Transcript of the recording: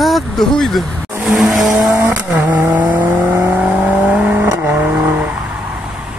Tá doido.